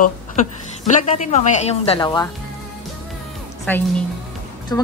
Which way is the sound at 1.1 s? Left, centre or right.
Centre.